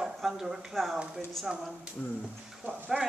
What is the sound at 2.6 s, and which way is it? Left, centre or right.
Speech, right.